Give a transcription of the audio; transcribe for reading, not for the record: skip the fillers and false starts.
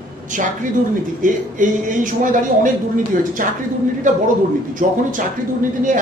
চাকরি দুর্নীতি, এই সময় দাঁড়িয়ে অনেক দুর্নীতি হয়েছে। চাকরি দুর্নীতিটা বড় দুর্নীতি। যখনই চাকরি দুর্নীতি নিয়ে